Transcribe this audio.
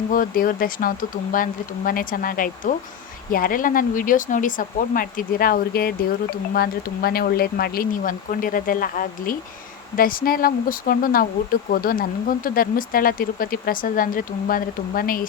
ದೇವ್ರ ದರ್ಶನ ಅಂತೂ ತುಂಬ ಅಂದರೆ ತುಂಬಾ ಚೆನ್ನಾಗಾಯಿತು. ಯಾರೆಲ್ಲ ನನ್ನ ವೀಡಿಯೋಸ್ ನೋಡಿ ಸಪೋರ್ಟ್ ಮಾಡ್ತಿದ್ದೀರಾ ಅವ್ರಿಗೆ ದೇವರು ತುಂಬ ಅಂದರೆ ತುಂಬಾ ಒಳ್ಳೇದು ಮಾಡಲಿ, ನೀವು ಅಂದ್ಕೊಂಡಿರೋದೆಲ್ಲ ಆಗಲಿ. ದರ್ಶನ ಎಲ್ಲ ಮುಗಿಸ್ಕೊಂಡು ನಾವು ಊಟಕ್ಕೆ ಹೋದೋ. ನನಗಂತೂ ಧರ್ಮಸ್ಥಳ ತಿರುಪತಿ ಪ್ರಸಾದ ಅಂದರೆ ತುಂಬ ಅಂದರೆ ತುಂಬಾ.